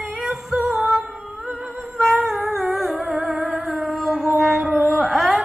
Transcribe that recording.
ثم انظر.